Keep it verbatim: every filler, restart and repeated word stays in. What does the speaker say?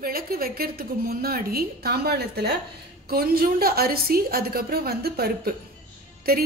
விளக்கு வைக்கிறதுக்கு முன்னாடி தாம்பாளத்துல கொஞ்சோண்டு அரிசி, அதுக்கப்புறம் வந்து பருப்பு.